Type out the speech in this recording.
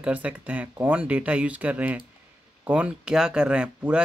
कर सकते हैं, कौन डेटा यूज कर रहे हैं, कौन क्या कर रहे हैं, पूरा।